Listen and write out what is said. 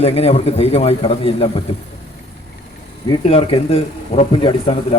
എങ്ങനെ അവർക്ക് ധൈര്യമായി കടന്നു ചെല്ലാൻ പറ്റും? വീട്ടുകാർക്ക് എന്ത് ഉറപ്പിന്റെ അടിസ്ഥാനത്തിലാണ്?